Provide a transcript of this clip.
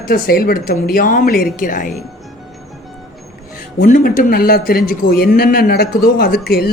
செயல்படுத்த முடியாமல் இருக்கிறாய். ஒன்று மட்டும் நல்லா தெரிஞ்சுக்கோ, என்னென்ன நடக்குதோ அதுக்கு.